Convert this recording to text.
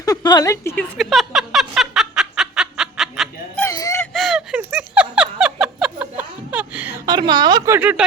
ಅಲ್ಲೇ. ಅವ್ರ ಮಾವ ಕೊಟ್ಬಿಟ್ಟು.